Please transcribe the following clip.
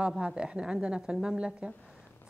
هذا إحنا عندنا في المملكة.